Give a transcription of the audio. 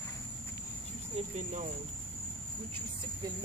What you sniffing on? What you sipping?